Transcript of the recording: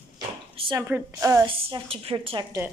Some stuff to protect it.